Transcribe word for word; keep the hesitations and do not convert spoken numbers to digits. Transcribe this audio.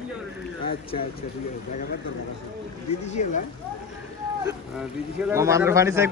আচ্ছা আচ্ছা ঠিক আছে, দেখাবার দরকার আছে। বিদেশি এলা, হ্যাঁ, বিদেশি এলা। মামা আমরা পানি।